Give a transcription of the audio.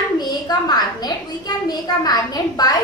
Make a magnet. We can make a magnet by